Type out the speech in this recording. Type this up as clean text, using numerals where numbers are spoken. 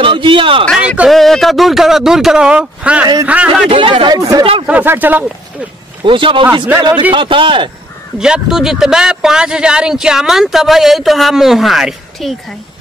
भौजिया। ए, एका दूर करा, दूर करा हो। हाँ, हाँ, हाँ, ठीक है। चलो, साइड चलो। पूछो भौजी से, पहले दिखाता है। जब तू जितबे 5051, तब यही तो हम मोहार। ठीक है।